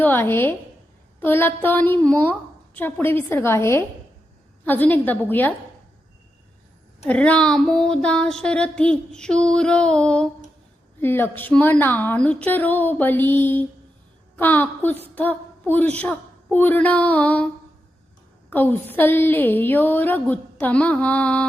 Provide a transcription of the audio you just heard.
आहे, तोला त आणि म च्या पुढे विसर्ग आहे. अजून एकदा बघूयात. रामो दाशरथी शूरो लक्ष्मणानुचरो बली काकुत्स्थ पुरुष पूर्ण कौसल्येयो रघुत्तमः.